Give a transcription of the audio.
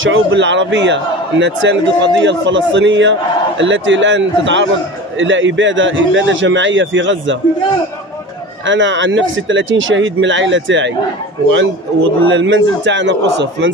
الشعوب العربية أنها تساند القضية الفلسطينية التي الآن تتعرض إلى إبادة جماعية في غزة. أنا عن نفسي 30 شهيد من العائلة تاعي، والمنزل تاعنا قصف.